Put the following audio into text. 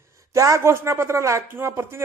त्या घोषणापत्राला किंवा प्रतिज्ञा.